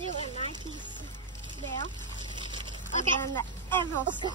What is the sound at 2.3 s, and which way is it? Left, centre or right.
Dog, centre.